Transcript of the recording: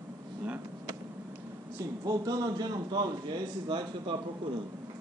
Né? Sim, voltando ao Gene Ontology, é esse slide que eu estava procurando.